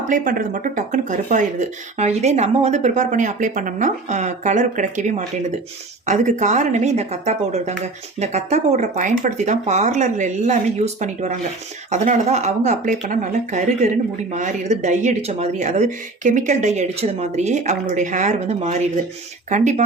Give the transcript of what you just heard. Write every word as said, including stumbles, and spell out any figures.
Apply பண்ணுறது மட்டும் டக்குன்னு கருப்பாயிருது. இதே நம்ம வந்து ப்ரிப்பேர் பண்ணி அப்ளை பண்ணோம்னா கலர் கிடைக்கவே மாட்டேங்குது. அதுக்கு காரணமே இந்த கத்தா பவுடர் தாங்க. இந்த கத்தா பவுடரை பயன்படுத்தி தான் பார்லரில் எல்லாமே யூஸ் பண்ணிட்டு வராங்க. அதனால தான் அவங்க அப்ளை பண்ணால் நல்லா கருகருன்னு முடி மாறிடுது. டை அடித்த மாதிரி, அதாவது கெமிக்கல் டை அடித்தது மாதிரியே அவங்களுடைய ஹேர் வந்து மாறிடுது. கண்டிப்பாக.